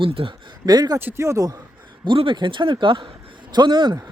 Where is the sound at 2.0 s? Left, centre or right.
Right.